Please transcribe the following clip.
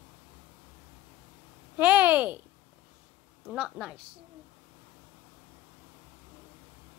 Hey! You're not nice.